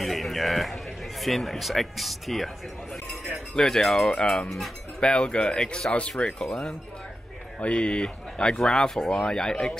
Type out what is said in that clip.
年嘅 Phoenix XT 啊，呢個就有Bell 嘅 XR Spherical 啦，可以踩 gravel 啊，踩 X。